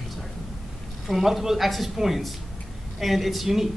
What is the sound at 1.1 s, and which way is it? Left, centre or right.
Speech, centre.